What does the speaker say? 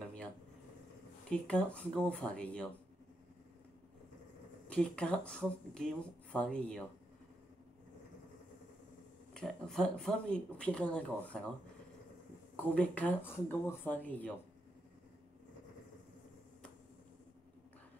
Mia. Che cazzo devo fare io? Che cazzo devo fare io? Cioè, fammi spiegare una cosa, no? Come cazzo devo fare io?